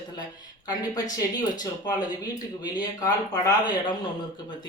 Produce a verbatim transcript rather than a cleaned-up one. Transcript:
கண்டிப்பாக செடி வச்சுருப்போம், அல்லது வீட்டுக்கு வெளியே கால் படாத இடம்னு ஒன்று இருக்குது. பற்றி.